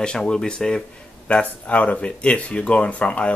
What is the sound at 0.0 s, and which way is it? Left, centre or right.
Speech, centre.